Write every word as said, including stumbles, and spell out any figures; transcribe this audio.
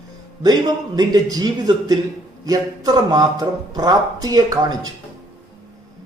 ദൈവം നിന്റെ ജീവിതത്തിൽ എത്രമാത്രം പ്രാപ്തിയെ കാണിച്ചു?